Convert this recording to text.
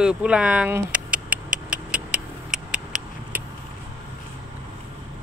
Pulang.